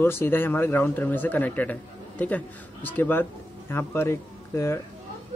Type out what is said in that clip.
Source सीधा ही हमारे ground terminal से कनेक्टेड है, ठीक है। उसके बाद यहाँ पर एक।